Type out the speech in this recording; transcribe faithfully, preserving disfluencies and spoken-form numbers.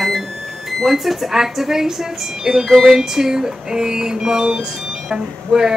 Um, once it's activated, it'll go into a mode um, where